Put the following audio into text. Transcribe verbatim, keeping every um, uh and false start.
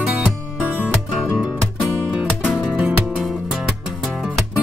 (no speech)